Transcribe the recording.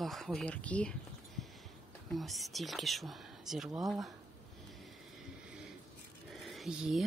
Огірки. Ось тільки що зірвала. Є.